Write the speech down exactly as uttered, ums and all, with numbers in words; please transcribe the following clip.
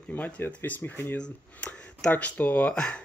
Понимаете, этот весь механизм. Так что.